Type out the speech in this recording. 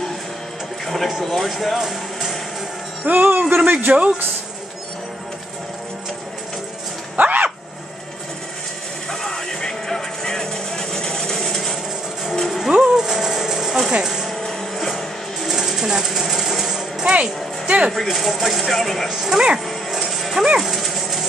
Becoming extra large now? Oh, I'm gonna make jokes. Ah! Come on, you big kid. Ooh. Okay. Gonna. Hey, dude. Bring this whole place down on us. Come here. Come here.